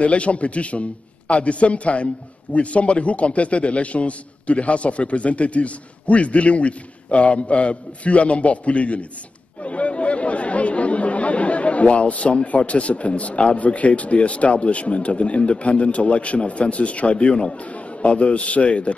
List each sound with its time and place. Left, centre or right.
0.0 s a man's voice: left